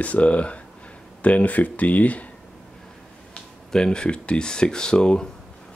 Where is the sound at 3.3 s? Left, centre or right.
Centre.